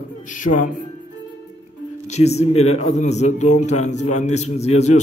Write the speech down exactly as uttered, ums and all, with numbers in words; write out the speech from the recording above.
Şu an çizdiğim yere adınızı, doğum tarihinizi ve anne isminizi yazıyorsunuz.